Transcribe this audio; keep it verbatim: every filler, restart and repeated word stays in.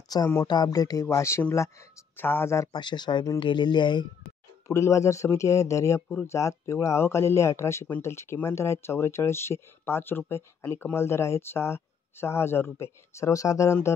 आजचा मोठा अपडेट आहे. वाशिमला सहा हजार पाचशे सोयाबीन गेलेली आहे. पुढील बाजार समिती आहे दर्यापूर. जात पिवळा. आवक आलेली आहे अठराशे क्विंटलची. किमान दर आहेत चौवेचाळीसशे पाच रुपये आणि कमाल दर आहेत सहा सहा हजार रुपये. सर्वसाधारण दर.